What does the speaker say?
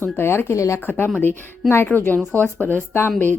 तयार केलेल्या खतामध्ये नायट्रोजन, फॉस्फरस, तांबे.